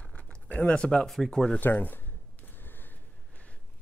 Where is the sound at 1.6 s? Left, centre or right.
Left.